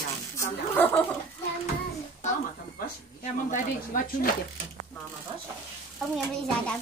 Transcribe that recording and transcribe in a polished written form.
Já mám tady dva čumíky. Máma vaši. A mě byli záda.